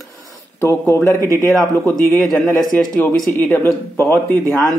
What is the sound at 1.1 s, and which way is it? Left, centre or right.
Speech, right.